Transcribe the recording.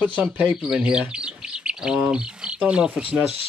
Put some paper in here. Don't know if it's necessary.